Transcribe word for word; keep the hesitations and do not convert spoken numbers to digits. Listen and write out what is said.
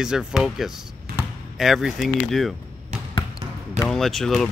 Laser focused. Everything you do. Don't let your little